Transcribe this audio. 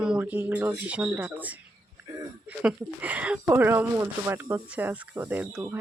মুরগিগুলো ভীষণ ডাকছে, ওরাও মন্ত্রপাঠ করছে আজকে ওদের দু ভাই।